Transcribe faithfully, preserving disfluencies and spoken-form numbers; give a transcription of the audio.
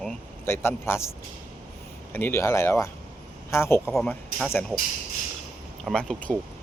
Titan Plus อันนี้เหลือเท่าไหร่แล้วอ่ะ ห้าหกก็พอไหมห้าแสนหก เอาไหมถูกถูก